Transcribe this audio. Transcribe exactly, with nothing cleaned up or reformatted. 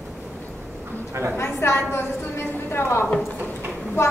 Magistrada, entonces estos meses de trabajo,